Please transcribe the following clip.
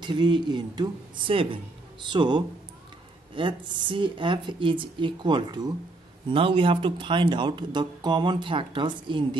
3 into 7. So HCF is equal to, now we have to find out the common factors in